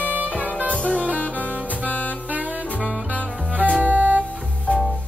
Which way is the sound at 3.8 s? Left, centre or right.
Right.